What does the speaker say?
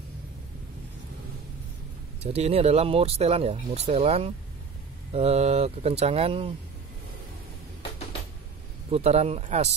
Jadi ini adalah mur setelan ya, mur setelan kekencangan putaran as.